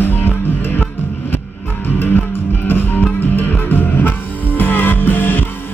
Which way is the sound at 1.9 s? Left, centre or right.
Left.